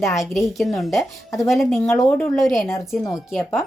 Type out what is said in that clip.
ആഗ്രഹിക്കുന്നുണ്ട്. അതുപോലെ നിങ്ങളോടുള്ള ഒരു എനർജി നോക്കിയപ്പം.